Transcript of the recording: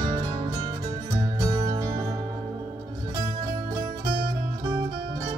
(no speech)